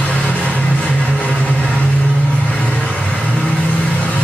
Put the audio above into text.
(no speech)